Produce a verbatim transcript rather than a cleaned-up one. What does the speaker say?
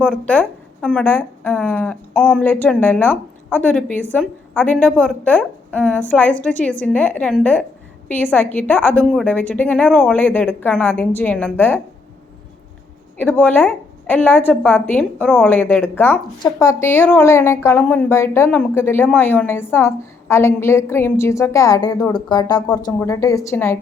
പുറത്ത് നമ്മുടെ ഓംലെറ്റ് ഉണ്ടല്ലോ, അതൊരു പീസും അതിന്റെ പുറത്ത് സ്ലൈസ്ഡ് ചീസിന്റെ രണ്ട് പീസാക്കിയിട്ട് അതും കൂടെ വെച്ചിട്ട് ഇങ്ങനെ റോൾ ചെയ്തെടുക്കുകയാണ് ആദ്യം ചെയ്യണത്. ഇതുപോലെ എല്ലാ ചപ്പാത്തിയും റോൾ ചെയ്തെടുക്കാം. ചപ്പാത്തി റോൾ ചെയ്യണേക്കാളും മുൻപായിട്ട് നമുക്കിതിൽ മയോണൈസോ അല്ലെങ്കിൽ ക്രീം ചീസൊക്കെ ആഡ് ചെയ്ത് കൊടുക്കാം കേട്ടോ, കുറച്ചും കൂടെ ടേസ്റ്റിനായിട്ട്.